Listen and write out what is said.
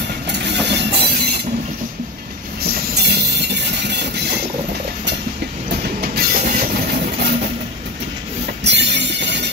(no speech)